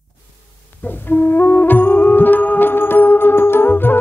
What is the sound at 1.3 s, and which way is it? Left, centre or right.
Music, left.